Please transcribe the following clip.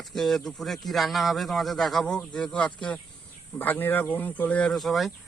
আজকে দুপুরে কি রান্না হবে তোমাদের দেখাবো, যেহেতু আজকে ভাগ্নিরা বোন চলে যাবে সবাই।